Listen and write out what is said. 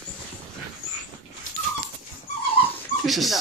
It's just.